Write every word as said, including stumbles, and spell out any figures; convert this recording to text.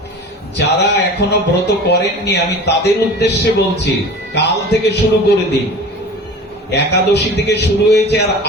যারা এখনো ব্রত করেননি, আমি তাদের উদ্দেশ্যে বলছি, কাল থেকে শুরু করে দিন। একাদশী থেকে শুরু হয়েছে আর।